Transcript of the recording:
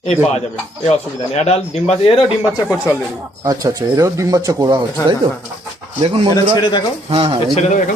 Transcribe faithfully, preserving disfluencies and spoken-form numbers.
এই পাওয়া যাবে, এই অসুবিধা নেই। অ্যাডাল্ট ডিম বাচ্চা, এরও ডিম বাচ্চা করছে অলরেডি। আচ্ছা আচ্ছা, এরও ডিম বাচ্চা করা হচ্ছে, তাই তো? দেখুন বন্ধুরা, ছেড়ে দেখো। হ্যাঁ হ্যাঁ ছেড়ে দাও এখন।